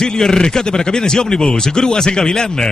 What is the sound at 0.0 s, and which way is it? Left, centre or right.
Speech, centre.